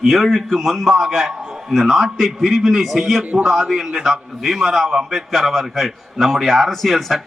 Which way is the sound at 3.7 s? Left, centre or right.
Centre.